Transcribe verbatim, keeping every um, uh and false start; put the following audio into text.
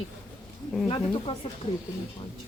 Надо только с открытыми пальчиками.